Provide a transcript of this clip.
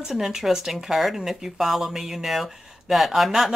It's an interesting card, and if you follow me, you know that I'm not